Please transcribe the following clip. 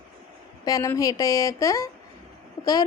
పెనం హీట్ అయ్యాక ఒక